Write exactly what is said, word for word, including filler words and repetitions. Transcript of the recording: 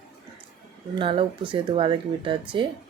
நல்லா உப்பு சேர்த்து வதக்கி விட்டாச்சு.